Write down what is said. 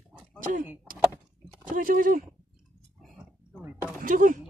Choy. Choy, choy, choy. Choy.